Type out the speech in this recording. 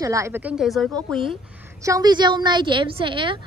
Trở lại với kênh Thế Giới Gỗ Quý. Trong video hôm nay thì em sẽ